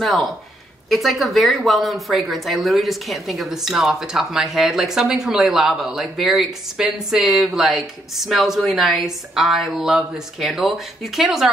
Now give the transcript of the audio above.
Smell. It's like a very well-known fragrance. I literally just can't think of the smell off the top of my head. Like something from Le Labo, like very expensive, like smells really nice. I love this candle. These candles are